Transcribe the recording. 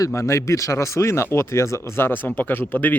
Найбільша рослина, от я зараз вам покажу, подивіться.